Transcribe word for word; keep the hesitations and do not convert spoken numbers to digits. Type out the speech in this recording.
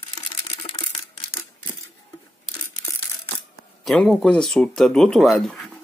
Tem alguma coisa solta do outro lado.